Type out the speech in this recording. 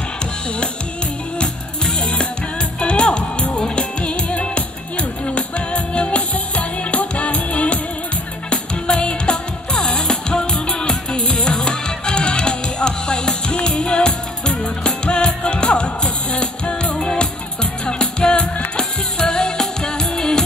ตัวนี้เหนื่อยมามากก็ลองอยู่เงียบๆอยู่ดูบ้างไม่สนใจผู้ใด ไม่ต้องการข้องเกี่ยว ไม่ออกไปเที่ยวเบื่อคนมากก็พอจะเจอเขา ก็ทำยากทั้งที่เคยตั้งใจ